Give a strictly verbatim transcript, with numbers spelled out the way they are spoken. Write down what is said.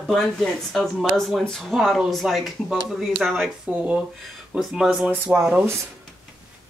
Abundance of muslin swaddles. Like both of these are like full with muslin swaddles.